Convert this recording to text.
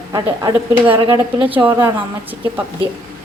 അടുപ്പിൽ വിറകടുപ്പിലെ ചോറാണ് അമ്മച്ചിക്ക് പദ്യം.